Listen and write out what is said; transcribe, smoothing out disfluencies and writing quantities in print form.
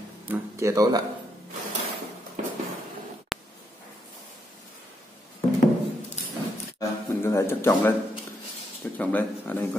Che tối lại. Mình có thể chất chồng lên, ở đây có.